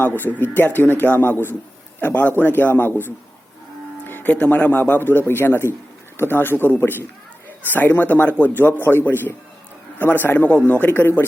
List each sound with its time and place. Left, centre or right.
0.2 s speech: left